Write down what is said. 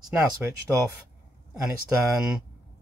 It's now switched off and it's done.